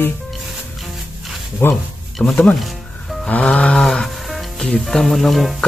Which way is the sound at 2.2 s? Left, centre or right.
Left.